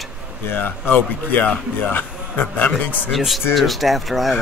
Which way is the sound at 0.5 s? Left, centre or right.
Left.